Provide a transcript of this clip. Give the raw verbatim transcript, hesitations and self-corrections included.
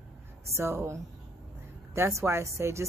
So that's why I say just